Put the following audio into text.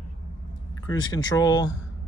Cruise control.